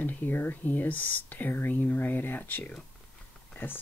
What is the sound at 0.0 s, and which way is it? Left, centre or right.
Speech, left.